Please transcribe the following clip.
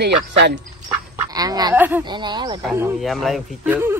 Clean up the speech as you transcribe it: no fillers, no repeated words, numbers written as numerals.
Đi dục sinh. Ăn anh, né né mình. Anh không dám lấy phía trước.